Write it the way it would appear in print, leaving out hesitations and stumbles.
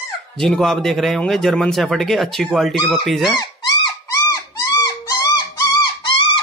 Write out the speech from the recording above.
जिनको आप देख रहे होंगे जर्मन शेफर्ड के अच्छी क्वालिटी के पपीज हैं।